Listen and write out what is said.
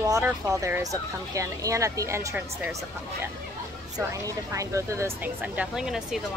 Waterfall there is a pumpkin, and at the entrance there's a pumpkin. So I need to find both of those things. I'm definitely going to see the